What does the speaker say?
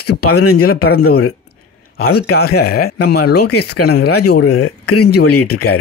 15 பிறந்தவர். அதுக்காக நம்ம லோகேஷ் கனகராஜ் ஒரு கிரிஞ்சு வெளியிட்டிருக்காரு.